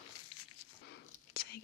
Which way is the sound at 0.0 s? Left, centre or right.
Left.